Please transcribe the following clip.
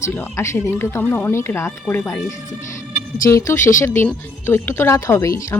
আর সেদিনকে তো আমরা অনেক রাত করে বাড়ি এসেছি, যেহেতু শেষের দিন তো একটু তো রাত হবেই।